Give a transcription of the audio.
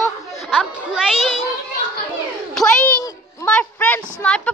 I'm playing my friend Sniper.